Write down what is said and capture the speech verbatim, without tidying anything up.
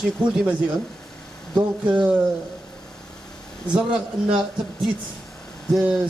كل دي مازيغن. Donc زرغ ان تبديت.